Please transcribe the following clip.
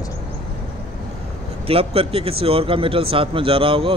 Club करके किसी और का मेटल साथ में जा रहा होगा।